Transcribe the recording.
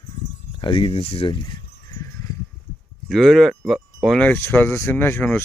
Hadi gidin siz oynayın. Durun. Bak, ona fazla sırnaşmayın. O.